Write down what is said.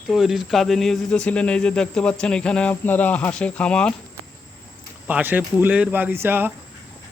তৈরির কাজে নিয়োজিত ছিলেন। এই যে দেখতে পাচ্ছেন এখানে আপনারা হাঁসের খামার, পাশে ফুলের বাগিচা।